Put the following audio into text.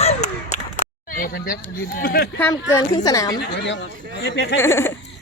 เออเป็นแบ็คยืน ห้ามเกินครึ่งสนาม เดี๋ยวเดี๋ยว